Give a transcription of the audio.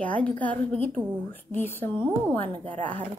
Juga harus begitu. Di semua negara harus.